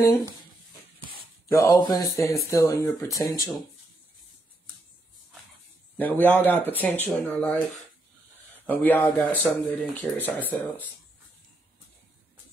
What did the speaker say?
You're open, stand still in your potential. Now, we all got potential in our life, and we all got something that encourage ourselves.